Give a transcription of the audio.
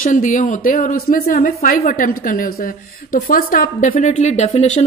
दिए होते हैं और उसमें से हमें 5 अटेम्प्ट करने होते हैं। तो फर्स्ट आप डेफिनेटली डेफिनेशन।